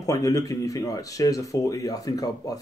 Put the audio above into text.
Point you're looking, you think, right, shares are 40. I think